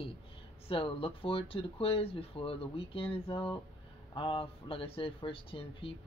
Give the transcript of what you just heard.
So look forward to the quiz before the weekend is out. Like I said, first 10 people.